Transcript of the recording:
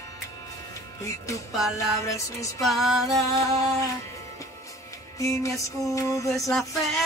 Y tu palabra es mi espada, y mi escudo es la fe.